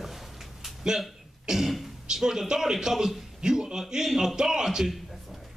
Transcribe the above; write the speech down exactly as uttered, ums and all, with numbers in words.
Now, spiritual authority covers you are in authority. That's right.